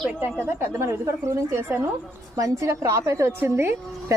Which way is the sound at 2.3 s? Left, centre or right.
Right.